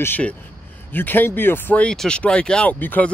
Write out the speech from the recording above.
Shit. You can't be afraid to strike out because